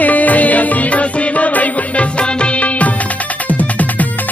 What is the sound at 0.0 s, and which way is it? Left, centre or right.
Music, left.